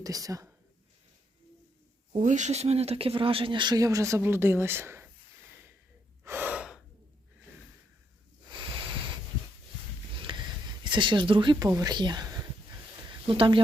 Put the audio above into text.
Ой, щось в мене таке враження, що я вже заблудилась. І це ще ж другий поверх є. Ну там я.